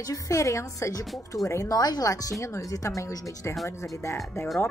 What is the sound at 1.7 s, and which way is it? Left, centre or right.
Speech, left.